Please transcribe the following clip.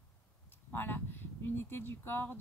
Voilà, l'unité du corps.